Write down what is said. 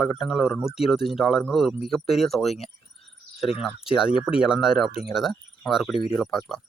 காலகட்டங்களில் ஒரு $175ங்கிறது ஒரு மிகப்பெரிய தொகைங்க. சரிங்களா? சரி, அது எப்படி இழந்தார் அப்படிங்கிறத வரக்கூடிய வீடியோவில் பார்க்கலாம்.